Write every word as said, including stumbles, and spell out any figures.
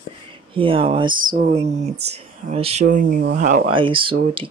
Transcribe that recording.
Here I was sewing it. I was showing you how I sew the.